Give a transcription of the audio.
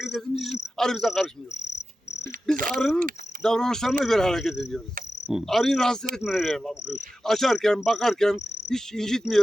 Ettiğimiz için arı bize karışmıyor. Biz arının davranışlarına göre hareket ediyoruz. Arıyı rahatsız etmemeye bakıyoruz. Açarken, bakarken hiç incitmiyoruz.